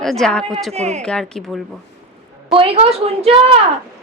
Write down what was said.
যা করছে করুক, আর কি বলবো। কই গো শুনছো?